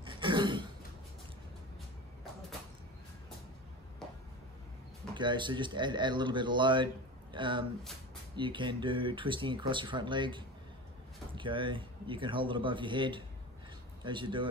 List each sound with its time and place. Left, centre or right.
0.0 s throat clearing: centre
4.0 s a sound: centre
5.1 s speech: centre